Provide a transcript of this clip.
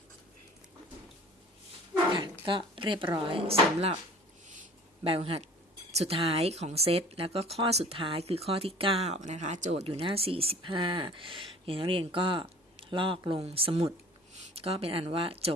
ค่ะก็เรียบร้อยสำหรับ แบบฝึกหัดสุดท้ายของเซตแล้วก็ข้อสุดท้ายคือข้อที่ 9 นะคะ โจทย์อยู่หน้า 45 นักเรียนก็ลอกลงสมุด ก็เป็นอันว่าจบ